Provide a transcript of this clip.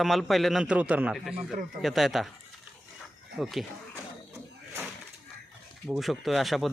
माल पहिले नंतर उतरणार येता येता. ओके, बघू शकतोय अशा पद्धतीने.